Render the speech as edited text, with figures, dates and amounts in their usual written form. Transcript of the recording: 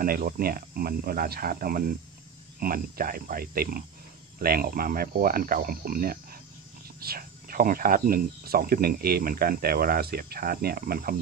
ในรถเนี่ยมันเวลาชาร์จแล้วมันจ่ายไฟเต็ม แรงออกมาไหมเพราะว่าอันเก่าของผมเนี่ย ช่องชาร์จ 2.1A เหมือนกันแต่เวลาเสียบชาร์จเนี่ยมันคำ